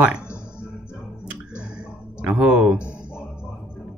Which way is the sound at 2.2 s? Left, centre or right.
Right.